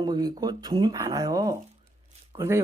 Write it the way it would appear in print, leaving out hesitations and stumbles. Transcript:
방법이 있고 종류 많아요. 그런데.